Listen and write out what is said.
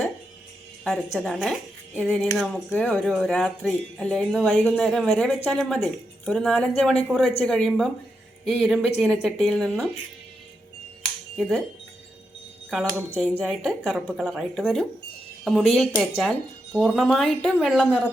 അരച്ചതാണ്. ഇതിനി നമുക്ക് ഒരു രാത്രി അല്ലെ ഇന്ന് വൈകുന്നേരം വരെ വെച്ചാലും മതി. ഒരു 4-5 മണിക്കൂർ വെച്ച് കഴിയുമ്പം ഈ ഇരുമ്പ് ചീനച്ചട്ടിയിൽ നിന്നും ഇത് കളറും ചേഞ്ചായിട്ട് കറുപ്പ് കളറായിട്ട് വരും. മുടിയിൽ തേച്ചാൽ പൂർണ്ണമായിട്ടും വെള്ള.